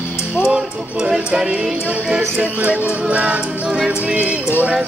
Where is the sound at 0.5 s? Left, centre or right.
Right.